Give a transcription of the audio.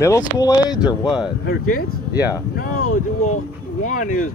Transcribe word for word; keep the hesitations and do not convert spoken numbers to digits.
Middle school age or what? Her kids? Yeah. No, well, one is.